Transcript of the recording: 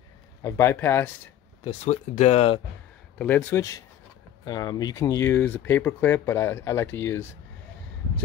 I've bypassed the lid switch. You can use a paper clip, but I like to use